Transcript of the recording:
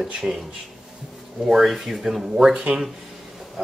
Change. Or if you've been working